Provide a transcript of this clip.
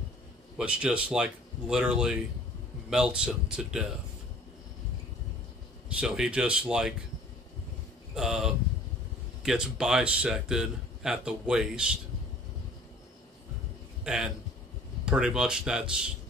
Which just, like, literally melts him to death. So he just, like, gets bisected at the waist, and pretty much that's